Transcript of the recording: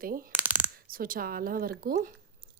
So చాలా వరకు.